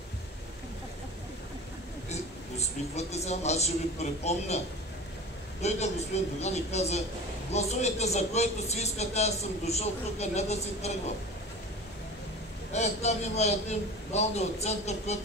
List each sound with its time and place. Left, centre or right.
3.0 s speech: left
5.6 s speech: left
12.7 s speech: left